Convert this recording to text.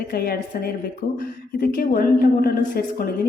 ಕೈ ಆಡಿಸ್ತಾನೆ ಇರಬೇಕು. ಇದಕ್ಕೆ ಒಂದು ಟೊಮೊಟೊನ ಸೇರಿಸ್ಕೊಂಡಿದ್ದೀನಿ.